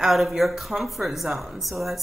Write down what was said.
Out of your comfort zone. So that's